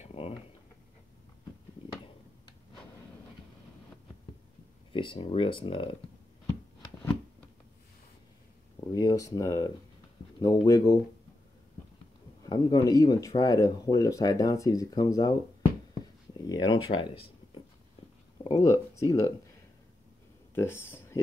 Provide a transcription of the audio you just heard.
Come on. Yeah. Fits in real snug. Real snug. No wiggle. I'm going to even try to hold it upside down, see if it comes out. Yeah, don't try this. Oh, look. See, look. This.